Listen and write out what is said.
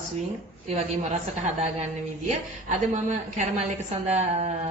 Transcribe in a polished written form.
පහසුවෙන් ඒ වගේම රසට හදාගන්න විදිය. අද මම කැරමල් එක සඳහා.